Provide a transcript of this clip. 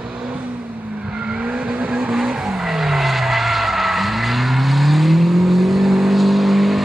(no speech)